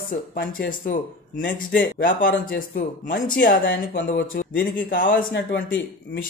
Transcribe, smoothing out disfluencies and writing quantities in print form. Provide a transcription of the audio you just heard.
పనిచేస్తూ next day వ్యాపారం చేస్తూ మంచి ఆదాయాన్ని పొందవచ్చు. దీనికి కావాల్సినటువంటి మిషన్.